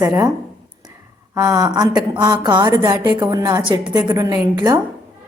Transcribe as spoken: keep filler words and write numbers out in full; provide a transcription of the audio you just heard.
అంత ఆ కారు దాటాక ఉన్న ఆ చెట్టు దగ్గర ఉన్న ఇంట్లో.